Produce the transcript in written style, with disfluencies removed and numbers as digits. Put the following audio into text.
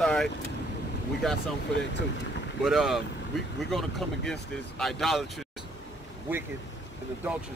All right, we got something for that too. But we're going to come against this idolatrous, wicked, and adulterous.